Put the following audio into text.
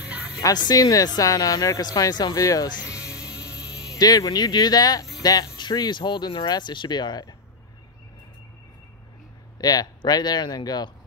I've seen this on America's Funniest Home Videos. Dude, when you do that, that tree's holding the rest. It should be all right. Yeah, right there and then go.